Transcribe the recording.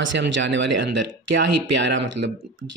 से हम जाने वाले अंदर। क्या ही प्यारा मतलब।